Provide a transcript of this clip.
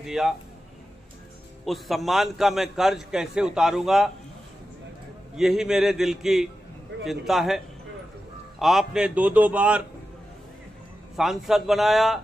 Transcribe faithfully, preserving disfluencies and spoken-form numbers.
दिया, उस सम्मान का मैं कर्ज कैसे उतारूंगा, यही मेरे दिल की चिंता है। आपने दो दो बार सांसद बनाया।